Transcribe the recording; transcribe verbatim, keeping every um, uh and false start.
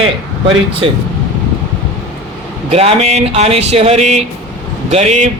परिच्छेद. ग्रामीण आणि शहरी, गरीब.